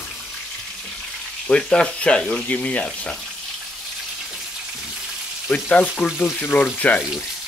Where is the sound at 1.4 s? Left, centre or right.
Centre.